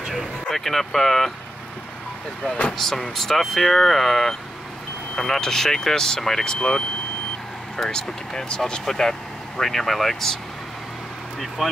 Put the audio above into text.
Picking up His brother. Some stuff here. I'm not to shake this, it might explode. Very spooky pants. I'll just put that right near my legs. Be fun.